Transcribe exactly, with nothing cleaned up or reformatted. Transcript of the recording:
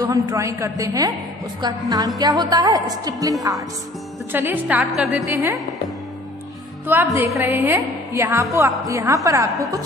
हम ड्राइंग करते हैं उसका नाम क्या होता है? Stippling arts. तो चलिए स्टार्ट कर देते हैं। तो आप देख रहे हैं यहाँ पर यहाँ पर आपको कुछ।